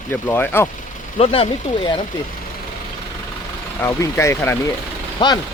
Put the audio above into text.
เรียบร้อย เอ้า รถน้ำมีตู้แอร์น้ำติ เอาวิ่งไกลขนาดนี้ท่าน